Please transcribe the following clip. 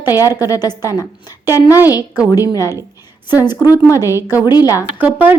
तयार करत असताना त्यांना एक कवडी मिळाली. संस्कृतमध्ये कवडीला कपर.